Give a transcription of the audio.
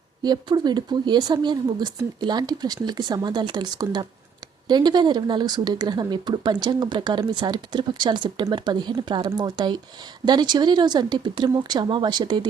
ఎప్పుడు విడుపు, ఏ సమయానికి ముగుస్తుంది? ఇలాంటి ప్రశ్నలకి సమాధానాలు తెలుసుకుందాం. 2024 సూర్యగ్రహణం ఎప్పుడు? పంచాంగం ప్రకారం ఈసారి పితృపక్షాలు సెప్టెంబర్ 15 ప్రారంభమవుతాయి. దాని చివరి రోజు అంటే పితృమోక్ష అమావాస్య తేదీ.